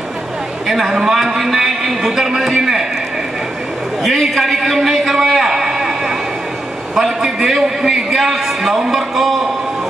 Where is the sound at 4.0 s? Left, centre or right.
Centre.